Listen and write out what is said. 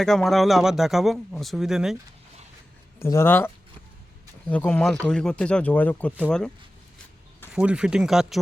মারা হলে আবার দেখাবো, অসুবিধে নেই। তো যারা এরকম মাল তৈরি করতে চাও যোগাযোগ করতে পারো। ফুল ফিটিং কাজ।